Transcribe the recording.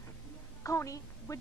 Coney, would